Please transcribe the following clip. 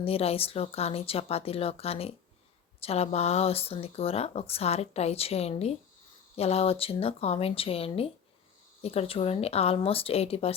రైస్లో కానీ చపాతీలో కానీ చాలా బాగా వస్తుంది కూర. ఒకసారి ట్రై చేయండి, ఎలా వచ్చిందో కామెంట్ చేయండి. ఇక్కడ చూడండి, ఆల్మోస్ట్ 80%